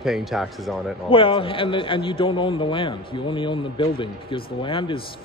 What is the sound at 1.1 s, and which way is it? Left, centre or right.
A man's voice, centre.